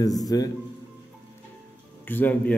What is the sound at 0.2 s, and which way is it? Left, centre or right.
Speech, centre.